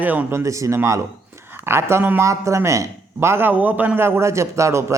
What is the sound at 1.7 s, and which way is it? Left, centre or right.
Speech, right.